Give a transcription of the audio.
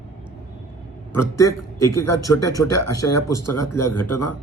प्रत्येक एकेका छोट्या छोट्या अशा या पुस्तकातल्या घटना.